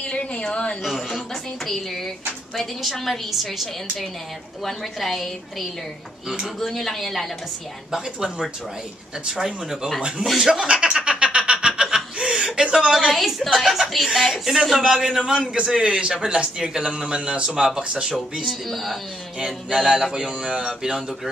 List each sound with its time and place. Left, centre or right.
0.0 s a woman's voice: left
0.8 s speech: centre
2.5 s a woman's voice: centre
4.6 s a woman's voice: centre
7.9 s speech: centre
10.7 s laughter: right
13.1 s a woman's voice: centre
15.2 s speech: right
18.5 s a woman's voice: centre
19.7 s speech: centre